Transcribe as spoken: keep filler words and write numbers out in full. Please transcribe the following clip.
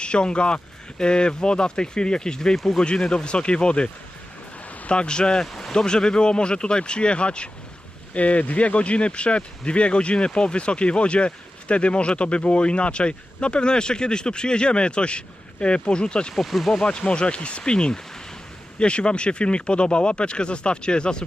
Ściąga e, woda w tej chwili jakieś dwie i pół godziny do wysokiej wody. Także dobrze by było może tutaj przyjechać e, dwie godziny przed, dwie godziny po wysokiej wodzie. Wtedy może to by było inaczej. Na pewno jeszcze kiedyś tu przyjedziemy coś e, porzucać, popróbować, może jakiś spinning. Jeśli Wam się filmik podoba, łapeczkę zostawcie,